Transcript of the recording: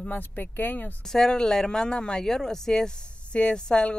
Más pequeños. Ser la hermana mayor sí es algo.